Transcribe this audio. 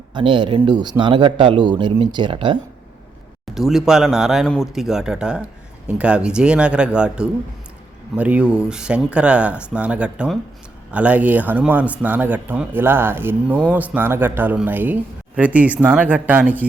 అనే రెండు స్నానఘట్టాలు నిర్మించారట. ధూళిపాల నారాయణమూర్తి ఘాటట, ఇంకా విజయనగర ఘాటు మరియు శంకర స్నానఘట్టం, అలాగే హనుమాన్ స్నానఘట్టం, ఇలా ఎన్నో స్నానఘట్టాలు ఉన్నాయి. ప్రతి స్నానఘట్టానికి.